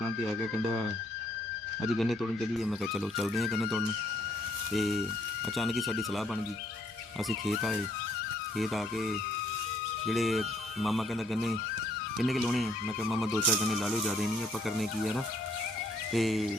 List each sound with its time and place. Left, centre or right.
2.6 s speech: centre
7.3 s speech: centre
12.2 s speech: centre